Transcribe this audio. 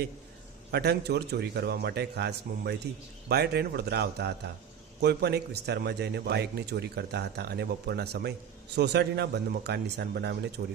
અઠંગ ચોર ચોરી કરવા માટે ખાસ મુંબઈથી બાય ટ્રેન વડોદરા આવતા હતા. કોઈપણ એક વિસ્તારમાં જઈને બાઇકની ચોરી કરતા હતા અને બપોરના સમયે સોસાયટીના બંધ મકાન નિશાન બનાવીને ચોરી.